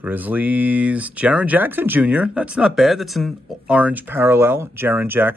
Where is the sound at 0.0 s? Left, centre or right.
Centre.